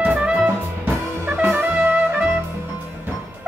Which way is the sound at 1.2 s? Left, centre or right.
Right.